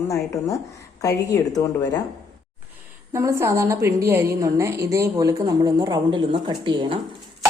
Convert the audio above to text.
നന്നായിട്ടൊന്ന് കഴുകി എടുത്തുകൊണ്ട് വരാം. നമ്മൾ സാധാരണ പിണ്ടി അരിയുന്നുണ്ടെ ഇതേപോലൊക്കെ നമ്മളൊന്ന് റൗണ്ടിലൊന്ന് കട്ട് ചെയ്യണം.